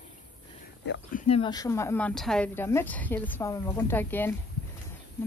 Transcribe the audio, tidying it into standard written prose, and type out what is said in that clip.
Ja, nehmen wir schon mal immer einen Teil wieder mit. Jedes Mal, wenn wir runtergehen,